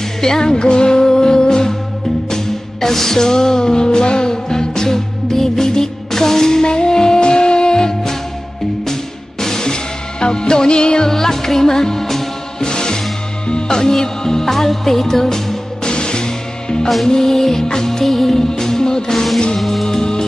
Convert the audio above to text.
Piango e solo tu dividi con me. Ad ogni lacrima, ogni palpito, ogni attimo d'amore.